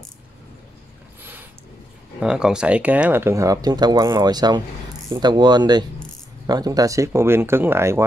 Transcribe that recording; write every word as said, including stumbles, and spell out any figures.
Đó, còn sảy cá là trường hợp chúng ta quăng mồi xong chúng ta quên đi, đó, chúng ta siết mô pin cứng lại quá.